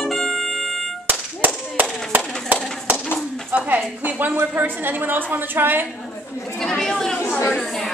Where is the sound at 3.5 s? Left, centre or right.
Right.